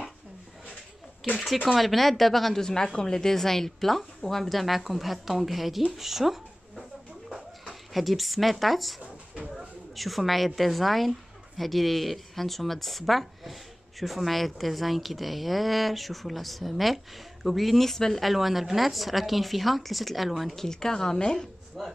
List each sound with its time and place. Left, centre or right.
1.2 s a woman's voice: centre
2.6 s a woman's voice: left
3.3 s a woman's voice: centre
5.9 s a sound: centre
7.9 s a woman's voice: centre
9.9 s a woman's voice: centre
18.2 s a woman's voice: centre
20.5 s a woman's voice: centre
21.8 s speech: centre